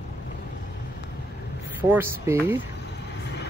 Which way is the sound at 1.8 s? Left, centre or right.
Centre.